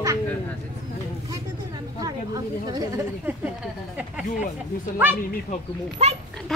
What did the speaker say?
ຢູ່ສະລາມີເຜົ່າກຶມມຸ.